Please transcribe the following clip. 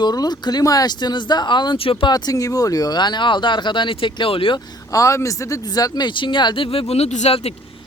Yorulur. Klima açtığınızda alın çöpe atın gibi oluyor. Yani aldı arkadan itekle oluyor. Abimiz de düzeltme için geldi ve bunu düzelttik.